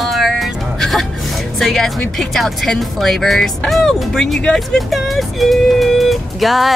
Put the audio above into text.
So you guys, we picked out 10 flavors. Oh, we'll bring you guys with us. Yay. Guys.